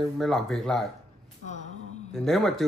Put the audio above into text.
mới làm việc lại. Thì nếu mà trừ.